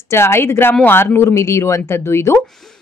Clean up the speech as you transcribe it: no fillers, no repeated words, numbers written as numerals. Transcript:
5 gram 600 milli ಇರುವಂತದ್ದು ಇದು.